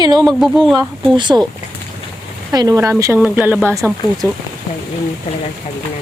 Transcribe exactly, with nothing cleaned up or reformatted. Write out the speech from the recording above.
You know, magbubunga, puso. Ayun, marami siyang naglalabasang puso. Yan, yun talaga ang saging.